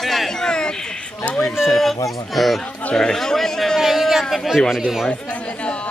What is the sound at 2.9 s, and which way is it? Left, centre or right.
Speech, centre.